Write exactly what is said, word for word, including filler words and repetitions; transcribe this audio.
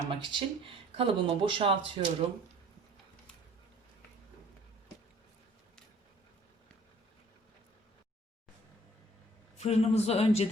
Için kalıbıma boşaltıyorum. Fırınımızı önceden